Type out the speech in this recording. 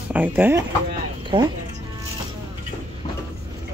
Like that. Okay.